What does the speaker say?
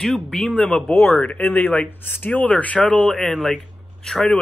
Do beam them aboard, and they like steal their shuttle and like try to